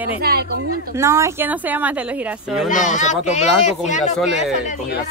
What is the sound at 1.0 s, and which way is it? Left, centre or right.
Speech, centre.